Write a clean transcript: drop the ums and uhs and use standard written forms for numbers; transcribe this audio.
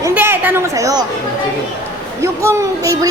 Hindi, tanong ko sa'yo. Sige. Yung kung favorite.